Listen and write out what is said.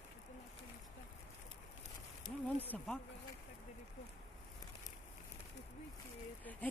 Это наша мечта. Ну, вон собака. Так далеко. Тут выйти, это.